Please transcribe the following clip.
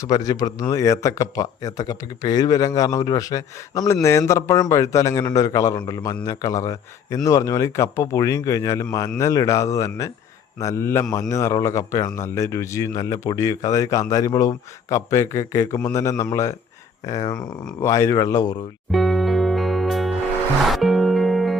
പരിചയപ്പെടുത്തുന്നത് ഏത്തക്കപ്പ. ഏത്തക്കപ്പയ്ക്ക് പേര് വരാൻ കാരണം ഒരു പക്ഷേ നമ്മൾ നേന്ത്രപ്പഴം പഴുത്താൽ എങ്ങനെയുണ്ട് ഒരു കളറുണ്ടല്ലോ, മഞ്ഞ കളറ് എന്ന് പറഞ്ഞ പോലെ ഈ കപ്പ പുഴുങ്ങി കഴിഞ്ഞാൽ മഞ്ഞളിടാതെ തന്നെ നല്ല മഞ്ഞ നിറമുള്ള കപ്പയാണ്. നല്ല രുചിയും നല്ല പൊടിയൊക്കെ. അതായത് കാന്താരിമുളകും കപ്പയൊക്കെ കേൾക്കുമ്പം തന്നെ നമ്മളെ വായിൽ വെള്ളം ഊറും.